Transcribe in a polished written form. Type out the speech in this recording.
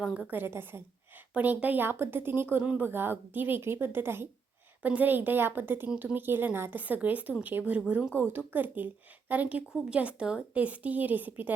वांगं करत असाल, पण एकदा या पद्धतीने करून बघा, अगदी वेगळी पद्धत आहे. पण जर एकदा या पद्धतीने तुम्ही केलं ना तर सगळेच तुमचे भरभरून कौतुक करतील, कारण की खूप जास्त टेस्टी ही रेसिपी.